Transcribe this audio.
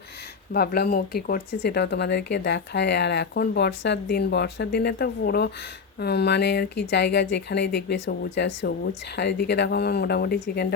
ভাবলাম ও কী করছে সেটাও তোমাদেরকে দেখায়। আর এখন বর্ষার দিন, বর্ষার দিনে তো পুরো মানে আর কি জায়গা যেখানেই দেখবে সবুজ আর সবুজ। আর এদিকে দেখো আমার মোটামুটি চিকেনটা।